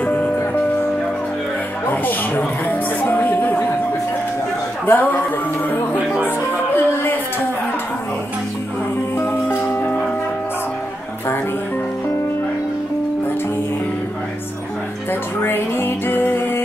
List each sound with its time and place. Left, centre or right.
0.0 s music: left
1.9 s music: left
4.8 s a man's voice: left
6.2 s music: left
9.1 s music: left
9.6 s music: left
15.4 s music: left